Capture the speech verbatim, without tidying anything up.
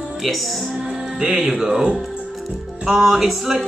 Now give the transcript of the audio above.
Yes, there you go. Uh, it's like.